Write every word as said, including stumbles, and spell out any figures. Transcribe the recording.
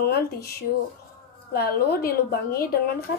Tisu, lalu dilubangi dengan.